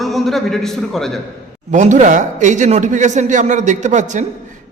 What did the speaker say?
বন্ধুরা, ভিডিওটি শুরু করা যাক। বন্ধুরা, এই যে নোটিফিকেশনটি আপনারা দেখতে পাচ্ছেন,